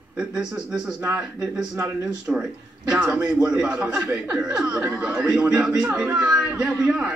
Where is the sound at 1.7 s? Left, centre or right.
Right.